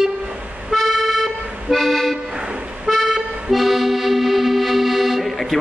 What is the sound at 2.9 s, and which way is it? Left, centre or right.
Accordion, centre.